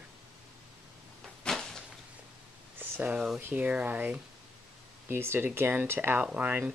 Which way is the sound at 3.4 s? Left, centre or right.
Right.